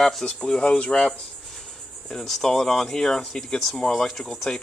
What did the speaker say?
Wrap this blue hose wrap and install it on here. I need to get some more electrical tape.